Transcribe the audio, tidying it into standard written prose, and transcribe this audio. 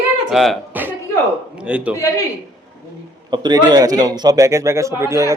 হ্যাঁ, এই তো সব তো রেডি হয়ে গেছে, দেখো, সব ব্যাগেজ সব রেডি হয়ে গেছে।